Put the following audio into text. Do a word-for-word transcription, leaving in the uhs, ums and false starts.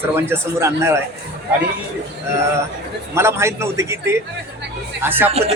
सर्वांच्या समोर आणणार आहे आणि अ, मला माहीत नव्हतं की ते अशा पद्धतीने.